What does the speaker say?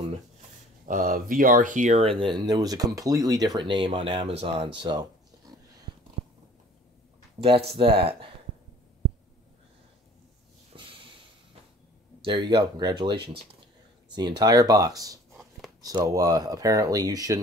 VR here, and then there was a completely different name on Amazon, so that's that. There you go. Congratulations. It's the entire box. So apparently you shouldn't.